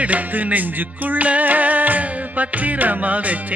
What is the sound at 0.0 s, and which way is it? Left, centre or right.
Music, right.